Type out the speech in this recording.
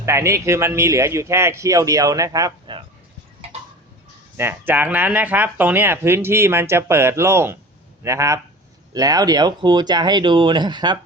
แต่นี่คือมันมีเหลืออยู่แค่เขี้ยวเดียวนะครับ เนี่ยจากนั้นนะครับตรงเนี้ยพื้นที่มันจะเปิดโล่งนะครับ แล้วเดี๋ยวครูจะให้ดูนะครับ